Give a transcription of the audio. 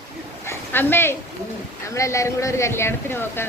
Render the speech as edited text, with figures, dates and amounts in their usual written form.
അമ്മേ, നമ്മളെല്ലാരും കൂടെ ഒരു കല്യാണത്തിന് പോക്കാൻ.